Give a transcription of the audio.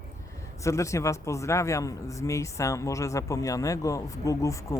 Serdecznie Was pozdrawiam z miejsca może zapomnianego w Głogówku.